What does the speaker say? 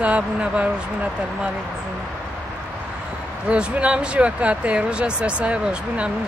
Bûna ba rojbûna te li malê bûbûna. Rojbûna min jî weka te ye, roja sersayê rojbûna min.